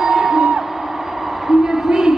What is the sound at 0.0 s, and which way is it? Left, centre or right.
Music, centre.